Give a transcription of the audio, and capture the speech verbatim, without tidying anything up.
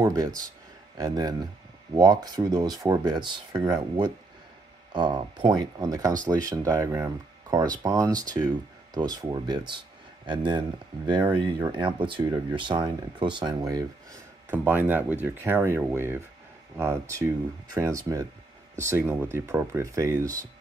Bits, and then walk through those four bits, figure out what uh, point on the constellation diagram corresponds to those four bits, and then vary your amplitude of your sine and cosine wave, combine that with your carrier wave uh, to transmit the signal with the appropriate phase.